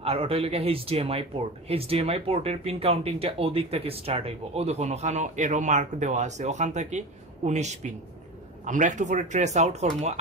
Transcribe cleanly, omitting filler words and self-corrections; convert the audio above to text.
আর ওটা হইল গিয়া HDMI port. HDMI পোর্টের পিন কাউন্টিংটা ওদিক থেকে স্টার্ট হইব। ও দেখুন, ওখানে এরো মার্ক দেওয়া আছে, ওখান থেকে 19 পিন। আমরা একটু পরে ট্রেস আউট করবো।